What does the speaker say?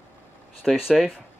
Stay safe.